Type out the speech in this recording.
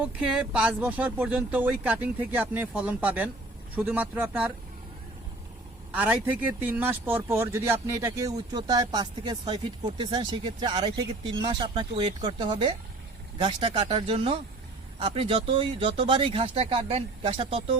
পক্ষে 5 বছর পর্যন্ত ওই কাটিং থেকে আপনি ফলন পাবেন। শুধুমাত্র আপনার 2.5 থেকে 3 মাস পর পর যদি আপনি এটাকে উচ্চতায় 5 থেকে 6 ফিট করতে চান, সেক্ষেত্রে 2.5 থেকে 3 মাস আপনাকে ওয়েট করতে হবে ঘাসটা কাটার জন্য। আপনি যতবারই ঘাসটা কাটবেন, ঘাসটা তত